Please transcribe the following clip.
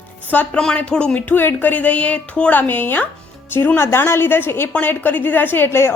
સ્વાદ પ્રમાણે થોડું મીઠું એડ કરી દઈએ. થોડા મેં અહીંયા જીરુના દાણા લીધા છે, એ પણ એડ કરી દીધા છે, એટલે.